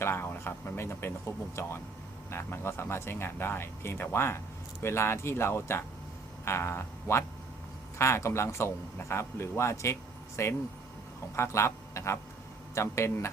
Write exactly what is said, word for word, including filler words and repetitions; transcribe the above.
Ground นะครับ มันไม่จำเป็นต้องครบวงจรนะมันก็สามารถใช้งานได้ เพียงแต่ว่าเวลาที่เราจะ วัด ค่ากำลังส่งนะครับ หรือว่าเช็ค sense ของภาครับนะครับ จำเป็นนะ